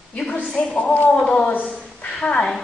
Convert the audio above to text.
You could save all those time.